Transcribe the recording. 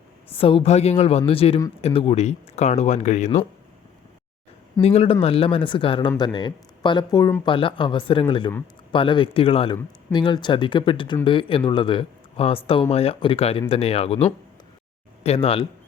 സൗഭാഗ്യങ്ങൾ വന്നുചേരും എന്നുകൂടി കാണുവാൻ കഴിയുന്നു. നിങ്ങളുടെ നല്ല മനസ്സ് കാരണം തന്നെ പലപ്പോഴും പല അവസരങ്ങളിലും പല വ്യക്തികളാലും നിങ്ങൾ ചതിക്കപ്പെട്ടിട്ടുണ്ട് എന്നുള്ളത് വാസ്തവമായ ഒരു കാര്യം തന്നെയാകുന്നു. എന്നാൽ